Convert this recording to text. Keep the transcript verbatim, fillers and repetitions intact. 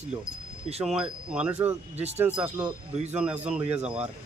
ছিল। এই সময় মানুষের ডিস্টেন্স আসলো দুইজন একজন লইয়া যাওয়ার।